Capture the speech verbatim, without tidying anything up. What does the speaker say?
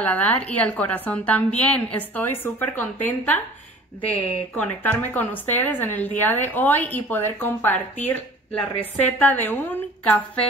Paladar y al corazón también. Estoy súper contenta de conectarme con ustedes en el día de hoy y poder compartir la receta de un café.